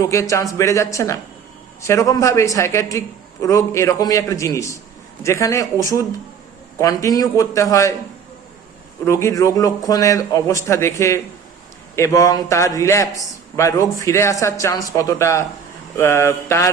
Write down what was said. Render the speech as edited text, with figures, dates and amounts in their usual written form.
স্ট্রোকের চান্স বেড়ে যাচ্ছে না? সেরকমভাবেই সাইকিয়াট্রিক রোগ এরকমই একটা জিনিস, যেখানে ওষুধ কন্টিনিউ করতে হয় রোগীর রোগ লক্ষণের অবস্থা দেখে এবং তার রিল্যাপস বা রোগ ফিরে আসার চান্স কতটা, তার।